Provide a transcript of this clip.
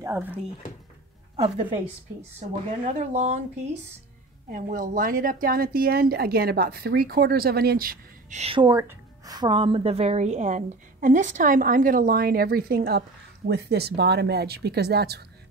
Of the base piece. So we'll get another long piece and we'll line it up down at the end, again about 3/4 of an inch short from the very end. And this time I'm going to line everything up with this bottom edge because that's